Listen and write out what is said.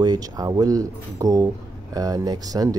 Which I will go next Sunday.